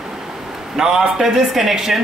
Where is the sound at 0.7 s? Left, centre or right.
Centre.